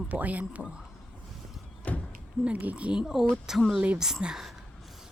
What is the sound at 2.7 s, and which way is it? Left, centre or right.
Speech, centre.